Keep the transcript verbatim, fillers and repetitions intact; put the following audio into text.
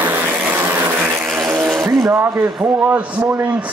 Fienhage vor Smolinski.